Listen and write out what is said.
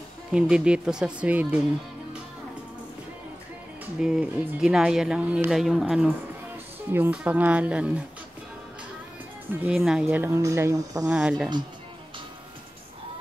Hindi dito sa Sweden. Ginaya lang nila yung ano, yung pangalan. Ginaya lang nila yung pangalan.